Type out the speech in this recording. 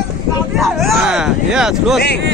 হ্যাঁ, yes, slow.